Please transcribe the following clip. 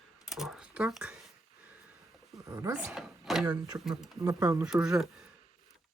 Ось так. Раз. Паяльничок, напевно, що вже.